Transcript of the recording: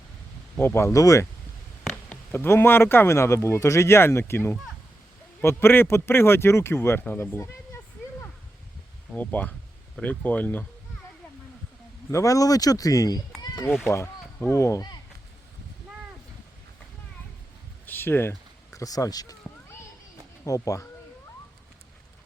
Опа, лови. Та двома руками треба було, то ж ідеально кинув. Подпригувати і руки вверх треба було. Опа, прикольно. Давай лови, чо ти? Опа. О. Ще, красавчики. Опа.